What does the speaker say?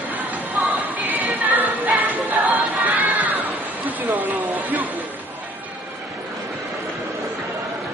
うちの。